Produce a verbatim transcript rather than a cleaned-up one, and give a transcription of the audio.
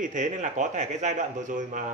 Vì thế nên là có thể cái giai đoạn vừa rồi mà.